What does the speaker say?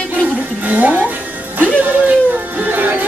ぐるぐるするよ。ぐるぐるぐるぐる。